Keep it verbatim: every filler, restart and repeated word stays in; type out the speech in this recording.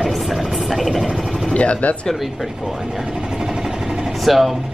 I'm so excited. Yeah, that's gonna be pretty cool in here. So.